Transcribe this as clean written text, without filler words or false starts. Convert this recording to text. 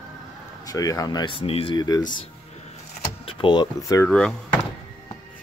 Show you how nice and easy it is to pull up the third row.